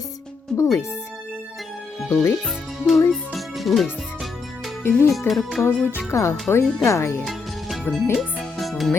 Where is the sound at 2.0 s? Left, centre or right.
Left.